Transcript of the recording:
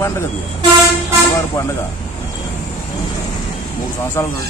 పండుగ, అది అమ్మవారి పండుగ. 3 సంవత్సరాలు.